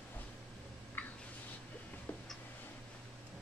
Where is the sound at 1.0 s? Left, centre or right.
Left.